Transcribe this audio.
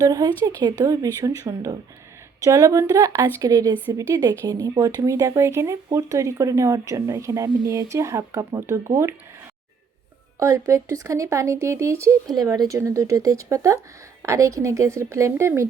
হয়েছে, খেতেও ভীষণ সুন্দর। চলো বন্ধুরা, আজকের এই রেসিপিটি দেখে নিই। প্রথমেই দেখো, এখানে পুর তৈরি করে নেওয়ার জন্য এখানে আমি নিয়েছি হাফ কাপ মতো গুড়, অল্প একটুখানি পানি দিয়ে দিয়েছি, ফ্লেভারের জন্য দুটো তেজপাতা, আর এখানে গ্যাসের ফ্লেমটা।